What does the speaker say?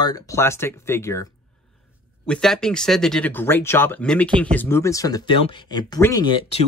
Plastic figure. With that being said, they did a great job mimicking his movements from the film and bringing it to